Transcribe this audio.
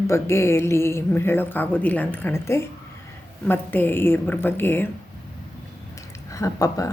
ಬಗ್ಗೆ ಇಲ್ಲಿ ಹೇಳೋಕ್ಕಾಗೋದಿಲ್ಲ ಅಂತ ಕಾಣುತ್ತೆ. ಮತ್ತು ಇವ್ರ ಬಗ್ಗೆ ಪಾಪ.